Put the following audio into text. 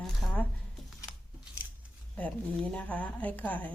นะคะ แบบนี้นะคะ ไอ้ไข่